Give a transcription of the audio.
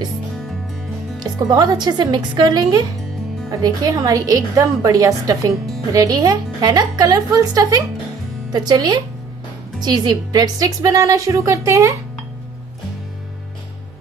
इसको बहुत अच्छे से मिक्स कर लेंगे और देखिए हमारी एकदम बढ़िया स्टफिंग रेडी है ना कलरफुल स्टफिंग। तो चलिए चीजी ब्रेड स्टिक्स बनाना शुरू करते हैं।